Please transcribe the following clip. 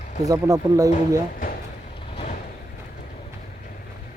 त्याचा पण आपण लाईव्ह बघूया.